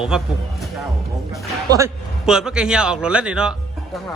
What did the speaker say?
มาปลุก โอ้ย เปิดมันก็เหี่ยออกหมดแล้วนี่เนาะ จังหวะ